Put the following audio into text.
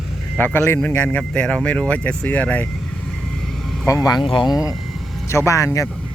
เราก็เล่นเหมือนกันครับ แต่เราไม่รู้ว่าจะซื้ออะไร ความหวังของชาวบ้านครับ